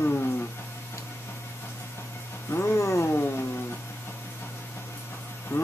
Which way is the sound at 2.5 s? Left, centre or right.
Left.